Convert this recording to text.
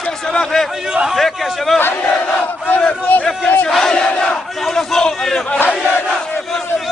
يا شباب، هيك هيك يا شباب، هيك يا شباب، طلعوا لفوق.